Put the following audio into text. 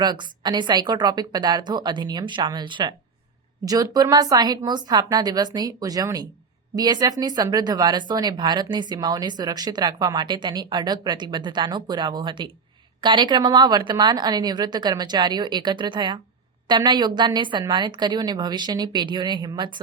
Drugs અને psychotropic પદાર્થો અધિનિયમ શામેલ છે. જોધપુરમાં 60મો સ્થાપના દિવસની ઉજવણી બીએસએફની સમૃદ્ધ વારસો અને ભારતની સીમાઓને સુરક્ષિત રાખવા માટે તેની અડગ પ્રતિબદ્ધતાનો પુરાવો હતી. કાર્યક્રમમાં વર્તમાન અને નિવૃત્ત કર્મચારીઓ એકત્ર થયા, તેમના યોગદાનને સન્માનિત કર્યું અને ભવિષ્યની પેઢીઓને હિંમત.